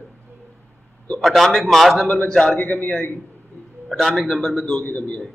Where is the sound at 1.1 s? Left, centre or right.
Centre.